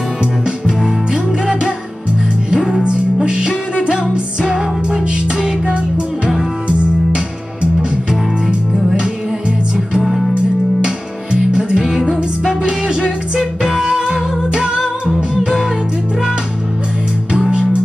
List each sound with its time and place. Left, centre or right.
0.2 s music: centre
7.6 s music: right
9.9 s music: centre
11.3 s music: centre
14.8 s music: centre
17.3 s music: right